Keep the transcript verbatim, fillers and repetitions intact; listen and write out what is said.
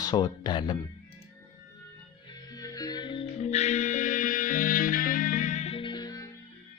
Dalem.